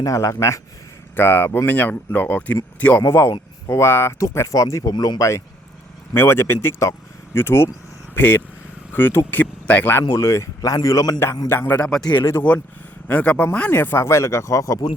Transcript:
น่ารักนะ ก็บ่แม่นหยังดอกที่ออกมาเว้า เพราะว่าทุกแพลตฟอร์มที่ผมลงไป ไม่ว่าจะเป็น TikTok YouTube เพจ คือทุกคลิปแตกล้านหมดเลย ล้านวิวแล้วมันดังดังระดับประเทศเลยทุกคน เออ ก็ประมาณเนี่ย ฝากไว้แล้วก็ขอขอบคุณ